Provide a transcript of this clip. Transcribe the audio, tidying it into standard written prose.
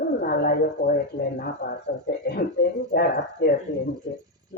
નાલાયક હોય એટલે ના પાડતો છે એમ તે વિચાર આપતી હતી એમ કે.